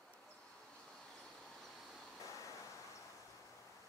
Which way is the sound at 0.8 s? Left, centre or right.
Centre.